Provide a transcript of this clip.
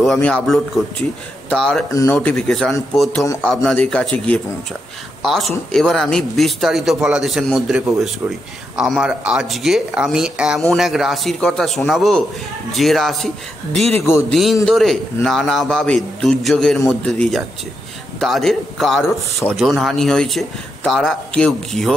আমি আপলোড করছি তার নোটিফিকেশান প্রথম আপনাদের কাছে গিয়ে পৌঁছায়। আসুন এবার আমি বিস্তারিত ফলাদেশের মধ্যে প্রবেশ করি। আমার আজকে আমি এমন এক রাশির কথা শোনাবো যে রাশি দীর্ঘদিন ধরে নানাভাবে দুর্যোগের মধ্যে দিয়ে যাচ্ছে। তাদের কারোর স্বজনহানি হয়েছে, তারা কেউ গৃহ